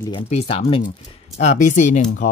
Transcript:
เหรียญปี31ปี41ขอ